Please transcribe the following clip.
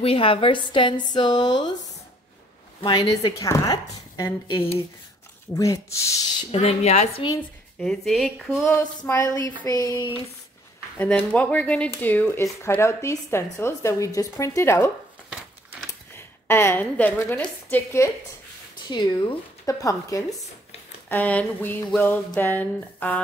We have our stencils. Mine is a cat and a witch. And then Yasmeen's is a cool smiley face. And then what we're going to do is cut out these stencils that we just printed out. And then we're going to stick it to the pumpkins. And we will then